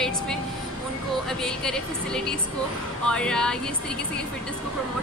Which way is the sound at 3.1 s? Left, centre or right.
Centre.